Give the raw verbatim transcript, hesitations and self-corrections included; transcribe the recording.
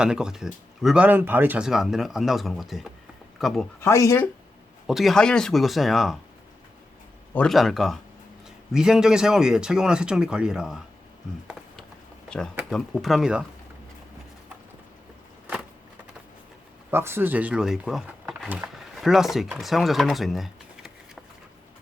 않을 것 같아. 올바른 발의 자세가 안 되는, 안 나와서 그런 것 같아. 그러니까 뭐 하이힐? 어떻게 하이힐 쓰고 이거 쓰냐? 어렵지 않을까? 위생적인 사용을 위해 착용이나 세척 및 관리해라. 음. 자, 오픈합니다. 박스 재질로 돼 있고요. 플라스틱 사용자 설명서 있네.